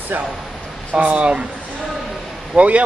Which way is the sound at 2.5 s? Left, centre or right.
Right.